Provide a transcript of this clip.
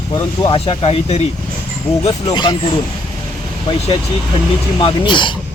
परंतु अशा काहीतरी बोगस लोकांकडून पैशाची खंडणीची मागणी.